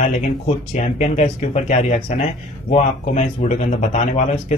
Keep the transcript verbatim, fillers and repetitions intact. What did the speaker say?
लेकिन खुद चैंपियन का इसके ऊपर क्या रिएक्शन है वो आपको मैं इस वीडियो के अंदर बताने वाला हूँ। इसके।